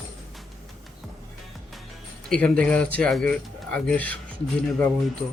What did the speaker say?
এখানে দেখা যাচ্ছে আগের দিনের ব্যবহৃত।